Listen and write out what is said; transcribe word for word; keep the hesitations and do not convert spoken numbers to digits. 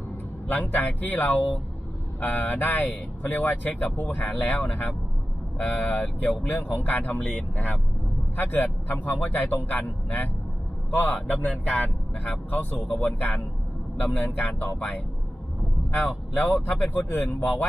หลังจากที่เรา ได้เขาเรียกว่าเช็คกับผู้บริหารแล้วนะครับ เเกี่ยวกับเรื่องของการทำ lean นะครับ ถ้าเกิดทำความเข้าใจตรงกันนะ ก็ดำเนินการนะครับ เข้าสู่กระบวนการดำเนินการต่อไป อ้าวแล้วถ้าเป็นคนอื่นบอกว่า